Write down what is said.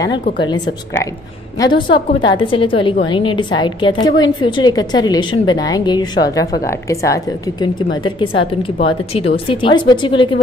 Channel को कर लें सब्सक्राइब। दोस्तों आपको बताते चले तो अली गोनी ने डिसाइड किया था कि वो इन फ्यूचर एक अच्छा रिलेशन बनाएंगे यशोधरा फोगाट के साथ, क्योंकि उनकी मदर के साथ उनकी बहुत अच्छी दोस्ती थी और इस बच्चे को लेकर वो